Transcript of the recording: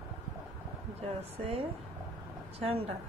ज से झंडा।